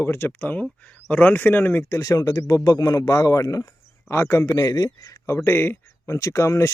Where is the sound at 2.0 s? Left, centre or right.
Left.